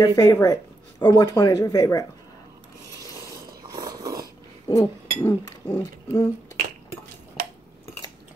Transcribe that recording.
Your favorite, or which one is your favorite?